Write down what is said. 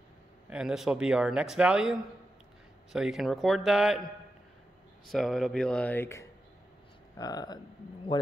And this will be our next value. So you can record that. So it'll be like, what